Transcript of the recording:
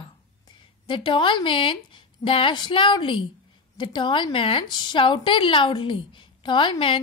The tall man dashed loudly. The tall man shouted loudly. Tall man.